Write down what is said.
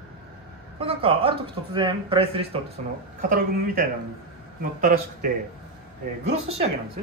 これなんかある時突然プライスリストってそのカタログみたいなのに載ったらしくて、グロス仕上げなんですよ。